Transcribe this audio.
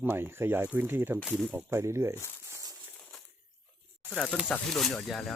ใหม่ขยายพื้นที่ทำกินออกไปเรื่อยๆ ลักษณะต้นสักที่โดนหยอดยาแล้ว